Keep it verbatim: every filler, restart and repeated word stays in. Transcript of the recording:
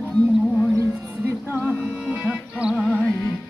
Мой в цветах утопает.